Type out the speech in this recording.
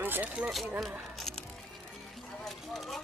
I'm definitely gonna.